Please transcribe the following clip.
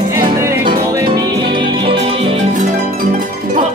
nde rekovemi.